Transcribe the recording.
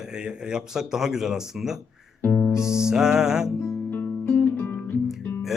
Yapsak daha güzel aslında. Sen.